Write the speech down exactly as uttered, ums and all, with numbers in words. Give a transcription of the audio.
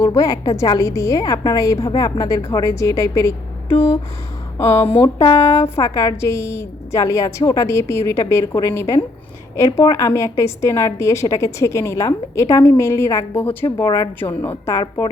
করব একটা জালি দিয়ে। আপনারা এইভাবে আপনাদের ঘরে যে টাইপের একটু মোটা ফাঁকার যেই জালি আছে ওটা দিয়ে পিউরিটা বের করে নেবেন। এরপর আমি একটা স্টেনার দিয়ে সেটাকে ছেঁকে নিলাম। এটা আমি মেনলি রাখবো হচ্ছে বড়ার জন্য। তারপরে।